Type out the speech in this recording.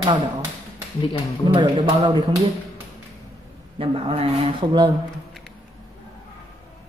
Bao đỏ. Nick anh cũng Nhưng mà đổi được bao lâu thì không biết. Đảm bảo là không lâu.